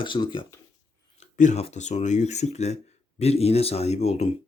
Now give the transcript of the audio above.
Yaptım. Bir hafta sonra yüksükle bir iğne sahibi oldum.